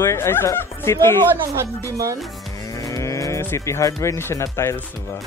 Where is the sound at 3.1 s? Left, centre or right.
Left.